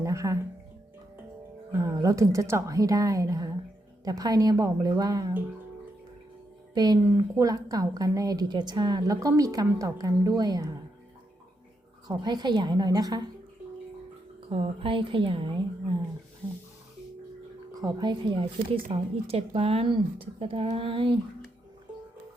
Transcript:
นะคะ เราถึงจะเจาะให้ได้นะคะ แต่ไพ่เนี้ยบอกมาเลยว่า เป็นคู่รักเก่ากันในอดีตชาติ แล้วก็มีกรรมต่อกันด้วยอ่ะ ขอไพ่ขยายหน่อยนะคะ ขอไพ่ขยาย ขอไพ่ขยายชุดที่สองอีก7 วันจะก็ได้